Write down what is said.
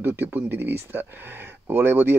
Tutti i punti di vista. Volevo dire.